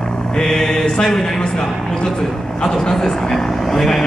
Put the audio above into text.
最後になりますが、もう一つ、あと2つですかね、お願い。